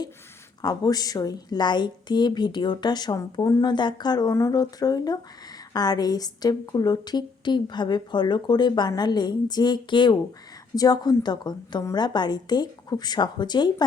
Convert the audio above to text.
অবশ্যই লাইক দিয়ে ভিডিওটা সম্পূর্ণ দেখার অনুরোধ রইল। আর এই স্টেপগুলো ঠিকঠাকভাবে ফলো করে বানালে যে কেউ যখন তখন তোমরা বাড়িতে খুব সহজেই।